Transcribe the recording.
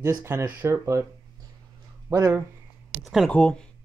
This kind of shirt, but whatever. It's kind of cool.